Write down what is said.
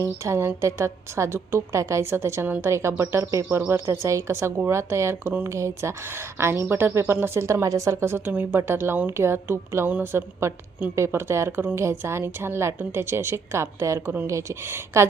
छान त्याच्यात साजूक तूप टाकायचं. त्याच्यानंतर एका बटर पेपरवर त्याचा एक असा गोळा तयार करून घ्यायचा आणि बटर पेपर नसेल तर माझ्यासारखं असं तुम्ही बटर लावून किंवा तूप लावून असं पेपर तयार करून घ्यायचा आणि छान लाटून त्याचे असे काप तयार करून घ्यायचे. काजू.